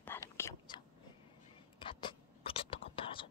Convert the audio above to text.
나름 귀엽죠? 하트 붙였던 거 떨어졌.